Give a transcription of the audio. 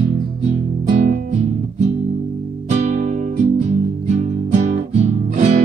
(no speech)